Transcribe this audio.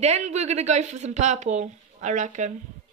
Then we're going to go for some purple, I reckon.